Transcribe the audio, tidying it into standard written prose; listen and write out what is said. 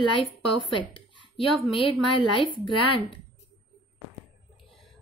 Life perfect. You have made my life grand.